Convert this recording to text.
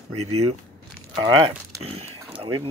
Review. All right. We've